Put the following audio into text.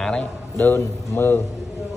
Đấy, đơn mơ.